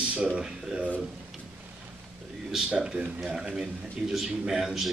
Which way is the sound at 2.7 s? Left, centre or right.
Centre.